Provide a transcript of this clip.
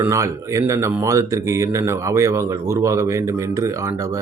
நாள் எந்தெந்த மாதத்திற்கு என்னென்ன அவயவங்கள் உருவாக வேண்டும் என்று ஆண்டவர்.